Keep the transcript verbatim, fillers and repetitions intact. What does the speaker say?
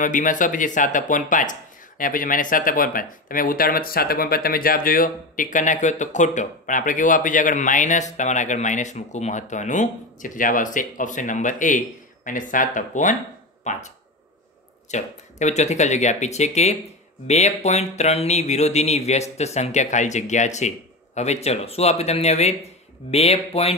બીમાં શું આપે છે? સાત અપોન પાંચ. અહીંયા આપે છે માઇનસ સાત અપોન પાંચ. તમે ઉતાવળમાં સાત અપોન પાંચ તમે જવાબ જોયો, ટીક કરી નાખ્યો તો ખોટો. પણ આપણે કેવું આપ્યું છે આગળ? માઇનસ. તમારે આગળ માઇનસ મૂકવું મહત્વનું છે. તો જવાબ આવશે ઓપ્શન નંબર એ, માઇનસ સાત અપોન પાંચ. ચલો, તે ચોથી ખાલી જગ્યા આપી છે કે બે પોઈન્ટ ત્રણની વિરોધીની વ્યસ્ત સંખ્યા ખાલી જગ્યા છે. હવે ચલો, શું આપ્યું તમને? હવે બે પોઈન્ટ.